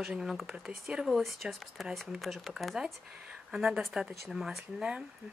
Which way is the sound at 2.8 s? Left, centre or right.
Centre.